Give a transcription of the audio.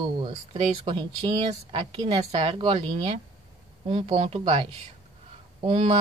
Duas, três correntinhas aqui nessa argolinha, um ponto baixo, uma,